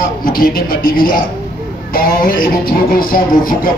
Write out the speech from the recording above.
Mugende madibira bawawe ebintu byokozesa ng'ovuga.